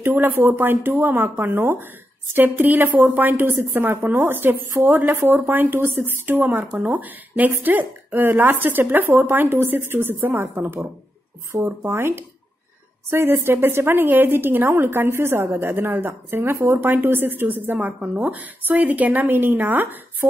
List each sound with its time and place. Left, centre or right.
0.0 s a woman's voice: right
17.7 s a woman's voice: right